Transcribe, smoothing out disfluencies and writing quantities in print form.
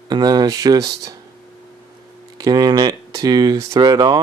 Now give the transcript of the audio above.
And then it's just getting it to thread on.